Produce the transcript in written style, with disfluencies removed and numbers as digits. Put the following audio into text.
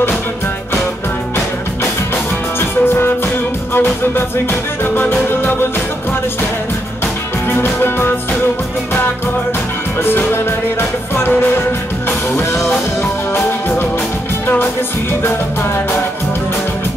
Of a nightclub nightmare. Just in time too, I was about to give it up. I knew the love was just a punishment. Beautiful monster with a black heart. Until the night I confronted it. Round and round we go. Now I can see the bright light coming.